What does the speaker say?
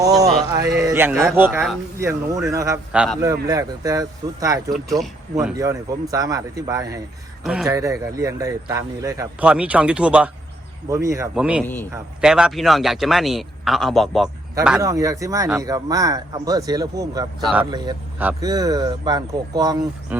ไอ เลี้ยงหนูพุก การเลี้ยงหนูนี่เนาะครับ ครับ เริ่มแรกตั้งแต่สุดท้ายจนจบม้วนเดียวนี่ผมสามารถอธิบายให้เข้าใจได้ก็เลี้ยงได้ตามนี้เลยครับ พ่อมีช่อง YouTube บ่ บ่มีครับ บ่มี ครับ แต่ว่าพี่น้องอยากจะมานี่ เอาบอก ถ้า บ้าน พี่น้องอยากสิมานี่ครับมาอำเภอเสลภูมิครับจังหวัดเลย ครับ คือบ้านโคกกอง